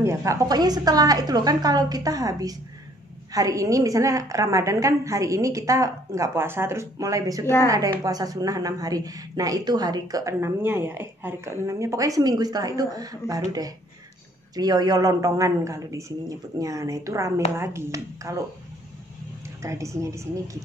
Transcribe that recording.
Ya Kak, pokoknya setelah itu loh kan kalau kita habis hari ini misalnya Ramadan kan hari ini kita nggak puasa, terus mulai besok kan ada yang puasa sunnah 6 hari. Nah itu hari ke-6-nya ya, hari ke-6-nya pokoknya seminggu setelah itu baru deh Riyoyo Lontongan kalau di sini nyebutnya. Nah itu rame lagi kalau tradisinya di sini gitu.